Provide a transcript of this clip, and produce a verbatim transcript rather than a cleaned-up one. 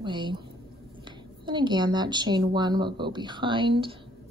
Way. And again, that chain one will go behind.